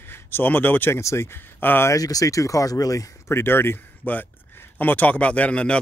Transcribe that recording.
So I'm gonna double check and see. As you can see too, the car's really pretty dirty, but I'm gonna talk about that in another.